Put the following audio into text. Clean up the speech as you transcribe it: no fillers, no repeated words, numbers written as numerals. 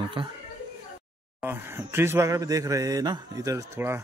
का। ट्रीज वगैरह भी देख रहे हैं ना, इधर थोड़ा।